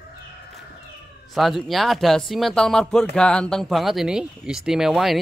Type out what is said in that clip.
Selanjutnya ada Simental Marbor, ganteng banget ini, istimewa ini.